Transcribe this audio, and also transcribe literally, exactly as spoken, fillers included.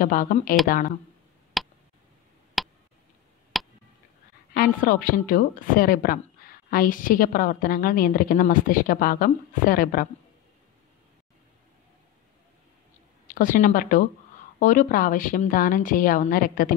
ഭാഗം ഏതാണ്? Answer option two, cerebrum. ഐച്ഛിക പ്രവർത്തനങ്ങൾ നിയന്ത്രിക്കുന്ന മസ്തിഷ്ക ഭാഗം cerebrum. Question number two, ഒരു പ്രാവശ്യം ദാനം ചെയ്യാവുന്ന രക്തത്തിന്റെ